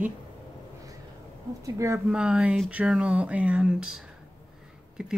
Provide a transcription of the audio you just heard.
I'll have to grab my journal and get these.